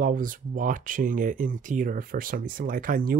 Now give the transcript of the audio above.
I was watching it in theater for some reason. Like, I knew